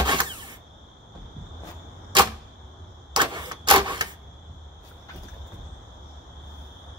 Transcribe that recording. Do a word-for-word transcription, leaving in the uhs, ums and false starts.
(no speech)